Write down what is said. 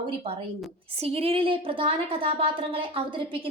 ഗൗരി പറയുന്നു. സീരിയലിലെ പ്രധാന കഥാപാത്രങ്ങളെ അവതരിപ്പിക്കുന്ന.